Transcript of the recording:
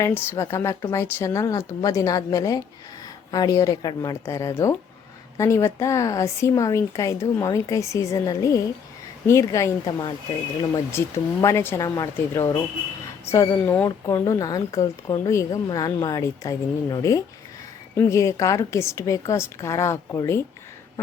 Friends, welcome back to my channel. ನಾನು ತುಂಬ ದಿನ ಆದಮೇಲೆ ಆಡಿಯೋ ರೆಕಾರ್ಡ್ ಮಾಡ್ತಾ ಇರೋದು. ನಾನು ಇವತ್ತು ಹಸಿ ಮಾವಿನಕಾಯ್ದು, ಮಾವಿನಕಾಯಿ ಸೀಸನಲ್ಲಿ ನೀರ್ಗಾಯಿ ಅಂತ ಮಾಡ್ತಾಯಿದ್ರು ನಮ್ಮ ಅಜ್ಜಿ. ತುಂಬಾ ಚೆನ್ನಾಗಿ ಮಾಡ್ತಾಯಿದ್ರು ಅವರು. ಸೊ ಅದನ್ನು ನೋಡಿಕೊಂಡು ನಾನು ಕಲ್ತ್ಕೊಂಡು ಈಗ ನಾನು ಮಾಡಿರ್ತಾಯಿದ್ದೀನಿ ನೋಡಿ. ನಿಮಗೆ ಖಾರಕ್ಕೆ ಎಷ್ಟು ಬೇಕೋ ಅಷ್ಟು ಖಾರ ಹಾಕ್ಕೊಳ್ಳಿ.